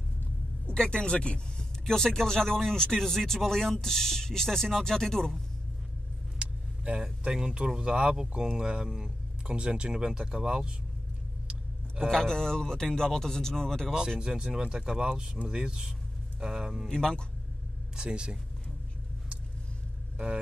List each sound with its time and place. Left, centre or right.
0.7 s speech: left
1.9 s speech: centre
6.4 s vehicle: right
7.3 s speech: right
8.2 s speech: centre
12.1 s speech: centre
14.2 s speech: centre
16.8 s speech: centre
17.9 s speech: right